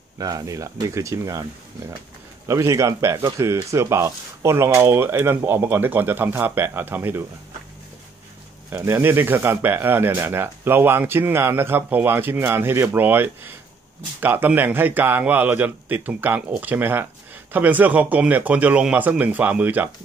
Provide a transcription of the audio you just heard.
นี่แหละนี่คือชิ้นงานนะครับ แล้ววิธีการแปะก็คือเสื้อเปล่าอ้นลองเอาไอ้นั่นออกมาก่อนได้ก่อนจะทำท่าแปะทำให้ดู เนี่ยนี่คือการแปะเนี่ยเราวางชิ้นงานนะครับ พอวางชิ้นงานให้เรียบร้อย กะตำแหน่งให้กลางว่าเราจะติดตรงกลางอกใช่ไหมฮะถ้าเป็นเสื้อคอกลมเนี่ยคนจะลงมาสักหนึ่งฝ่ามือจาก